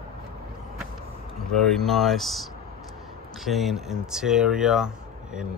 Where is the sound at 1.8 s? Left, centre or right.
Centre.